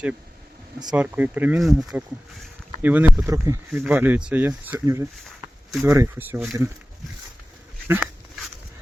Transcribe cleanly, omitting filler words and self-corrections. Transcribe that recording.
Ще сваркою перемінного току. І вони потрохи відвалюються. Я сьогодні вже підварив ось один.